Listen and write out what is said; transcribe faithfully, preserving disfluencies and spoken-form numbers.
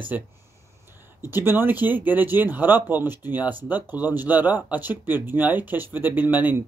iki bin on iki geleceğin harap olmuş dünyasında kullanıcılara açık bir dünyayı keşfedebilmenin.